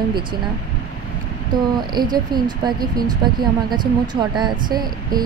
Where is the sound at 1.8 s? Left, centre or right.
Centre.